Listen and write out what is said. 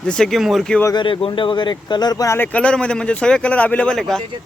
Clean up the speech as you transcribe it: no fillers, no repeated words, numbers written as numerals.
जसे की मोरकी वगैरे, गोंडे वगैरे, कलर पण आले. कलरमध्ये म्हणजे सगळे कलर अवेलेबल आहे का?